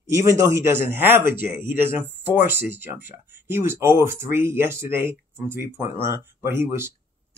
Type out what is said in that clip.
Even though he doesn't have a J, he doesn't force his jump shot. He was 0 of 3 yesterday from three-point line, but he was